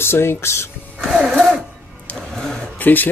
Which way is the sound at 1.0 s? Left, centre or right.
Centre.